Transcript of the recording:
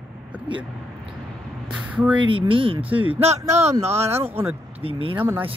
I can be pretty mean too. No, I'm not. I don't want to be mean. I'm a nice